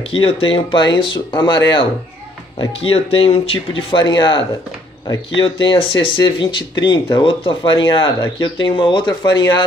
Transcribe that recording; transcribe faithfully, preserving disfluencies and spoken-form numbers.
Aqui eu tenho painço amarelo. Aqui eu tenho um tipo de farinhada. Aqui eu tenho a C C vinte e trinta, outra farinhada. Aqui eu tenho uma outra farinhada.